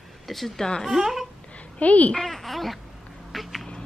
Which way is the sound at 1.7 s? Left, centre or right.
Left.